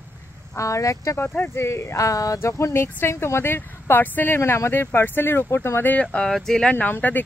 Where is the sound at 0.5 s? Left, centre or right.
Left.